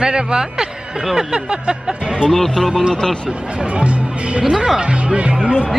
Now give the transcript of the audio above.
Merhaba. Merhaba canım. Ondan sonra bana atarsın. Bunu mu?